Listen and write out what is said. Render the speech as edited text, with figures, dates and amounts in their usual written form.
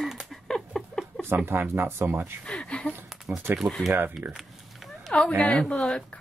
Sometimes not so much. Let's take a look what we have here. Oh, we got a little